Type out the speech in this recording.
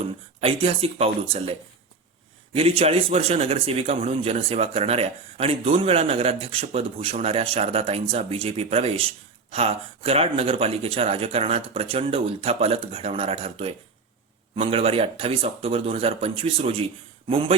ऐतिहासिक पाऊल उचललंय. गेली 40 वर्ष नगरसेविका म्हणून जनसेवा करणाऱ्या आणि दोन वेळा नगराध्यक्षपद भूषवणाऱ्या शारदाताईंचा बीजेपी प्रवेश हा कराड नगरपालिकेच्या राजकारणात प्रचंड उलथापालथ घडवणारा ठरतोय. मंगळवारी 28 ऑक्टोबर 2025 रोजी मुंबई.